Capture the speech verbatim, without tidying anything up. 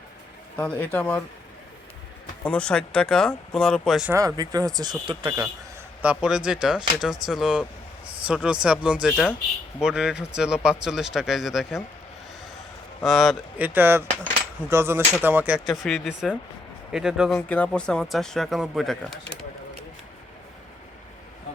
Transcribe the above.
তাহলে এটা আমার উনষাট টাকা পনেরো পয়সা, আর বিক্রয় হচ্ছে সত্তর টাকা। তারপরে যেটা সেটা হচ্ছে হলো ছোটো স্যাভলন, যেটা বোর্ডের রেট হচ্ছে হলো পাঁচচল্লিশ টাকা, এই যে দেখেন। আর এটার ডজনের সাথে আমাকে একটা ফ্রি দিছে। এটা ডজন কেনা পড়ছে আমার চারশো একানব্বই টাকা।